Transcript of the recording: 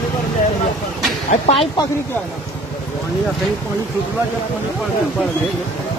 Pipe पकड़ी के पानी अखनी पानी छुटलो छै, पानी बढ़लै।